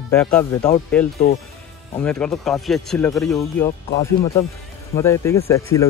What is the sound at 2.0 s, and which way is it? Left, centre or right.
Speech, centre.